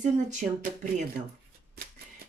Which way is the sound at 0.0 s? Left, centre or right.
Right.